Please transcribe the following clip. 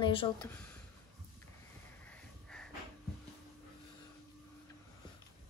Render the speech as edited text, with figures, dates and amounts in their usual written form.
И желтым.